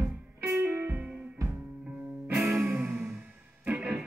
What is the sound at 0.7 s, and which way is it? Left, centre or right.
Music, right.